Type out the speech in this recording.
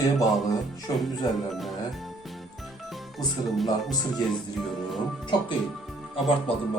Bağlı şöyle üzerlerine mısır gezdiriyorum. Çok değil. Abartmadım.